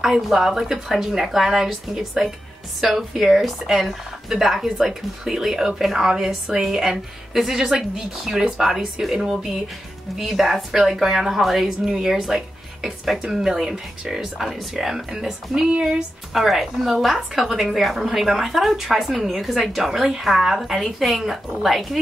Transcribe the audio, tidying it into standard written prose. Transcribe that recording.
I love like the plunging neckline. I just think it's like so fierce, and the back is like completely open obviously, and this is just like the cutest bodysuit and will be the best for like going on the holidays, New Year's. Like expect a million pictures on Instagram and this New Year's. Alright, then the last couple things I got from Hunnybun, I thought I would try something new because I don't really have anything like